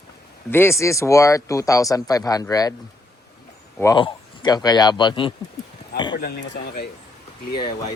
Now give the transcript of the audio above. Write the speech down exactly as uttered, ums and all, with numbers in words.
This is worth two thousand five hundred. Wow, kayabang. Afford lang nimo sa mga kay clear white.